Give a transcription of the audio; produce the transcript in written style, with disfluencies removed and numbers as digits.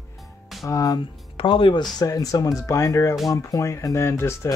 Probably was set in someone's binder at one point and then just